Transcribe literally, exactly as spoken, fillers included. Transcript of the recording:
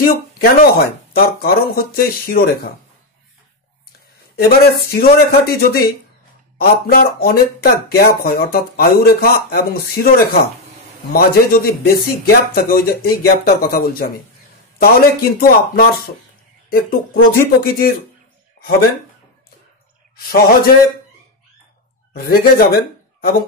কেন হয়? তার কারণ হচ্ছে শিরোরেখা। এবারে শিরোরেখাটি যদি আপনার অনেকটা গ্যাপ হয়, অর্থাৎ আয়ুরেখা এবং শিরোরেখা মাঝে যদি বেশি গ্যাপ থাকে, ওই যে এই গ্যাপটার কথা বলছি আমি, তাহলে কিন্তু আপনার একটু ক্রোধী প্রকৃতির হবেন, সহজে রেগে যাবেন এবং।